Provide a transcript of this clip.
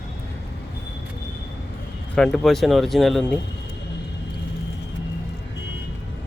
Front position original ఉంది.